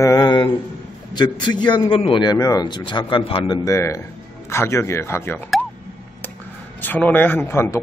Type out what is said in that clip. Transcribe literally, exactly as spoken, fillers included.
음, 이제 특이한 건 뭐냐면 지금 잠깐 봤는데 가격이에요, 가격. 천 원에 한 판.